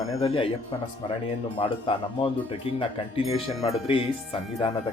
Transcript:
ಮನದಲ್ಲಿ ಅಯ್ಯಪ್ಪನ ಸ್ಮರಣೆಯನ್ನು ಮಾಡುತ್ತಾ ನಮ್ಮ ಒಂದು ಟ್ರೆಕ್ಕಿಂಗ್ನ ಕಂಟಿನ್ಯೂಷನ್ ಮಾಡಿದ್ರಿ ಸನ್ನಿಧಾನದ.